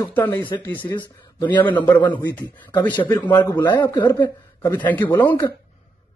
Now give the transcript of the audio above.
झुकता नहीं से टी सीरीज दुनिया में नंबर 1 हुई थी। कभी शब्बीर कुमार को बुलाया आपके घर पे? कभी thank you बोला उनका?